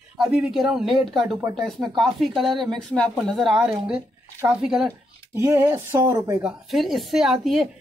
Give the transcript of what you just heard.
अभी भी कह रहा हूँ नेट का दुपट्टा, इसमें काफ़ी कलर है मिक्स में, आपको नज़र आ रहे होंगे काफ़ी कलर। ये है 100 रुपये का। फिर इससे आती है।